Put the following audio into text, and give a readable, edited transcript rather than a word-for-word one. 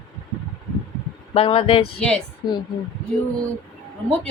Bangladesh. Yes. You remove.